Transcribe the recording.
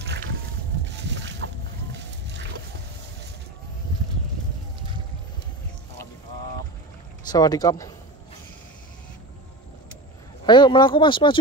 Sawadikap. Ayo melaku Mas, maju.